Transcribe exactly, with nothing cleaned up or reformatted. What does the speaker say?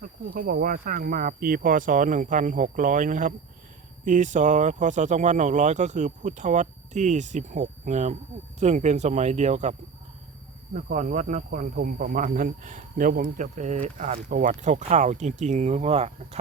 สักครู่เขาบอกว่าสร้างมาปีพศหนึ่งพันหกร้อยนะครับ ปีศพศสองพันหกร้อยก็คือพุทธวรรษที่ สิบหกนะครับซึ่งเป็นสมัยเดียวกับ นครวัดนครธมประมาณนั้น เดี๋ยวผมจะไปอ่านประวัติคร่าวๆจริงๆว่า